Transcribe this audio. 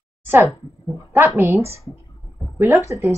So that means we looked at this.